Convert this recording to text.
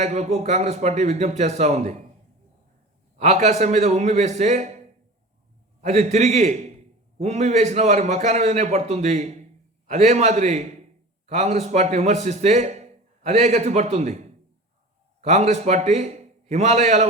నాయకులకు కాంగ్రెస్ పార్టీ విజ్ఞప్తి చేస్తూ ఉంది. ఆకాశం మీద ఉమ్మి వేస్తే అది తిరిగి ఉమ్మి వేసిన వారి మకాన మీదనే పడుతుంది. అదే మాదిరి కాంగ్రెస్ పార్టీని విమర్శిస్తే అదే గతి పడుతుంది. కాంగ్రెస్ పార్టీ హిమాలయాల.